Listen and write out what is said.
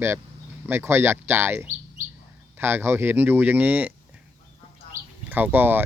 แบบไม่ค่อยอยากจ่าย ถ้าเขาเห็นอยู่อย่างนี้ เขาก็